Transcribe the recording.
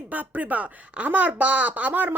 বাপরে বাপ, আমার বাপ, আমার।